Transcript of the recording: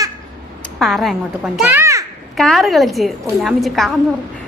പറ അങ്ങോട്ട് കൊഞ്ചം. കാറ് കളിച്ച്. ഓ, ഞാൻ വെച്ച് കാന്ന് പറഞ്ഞു.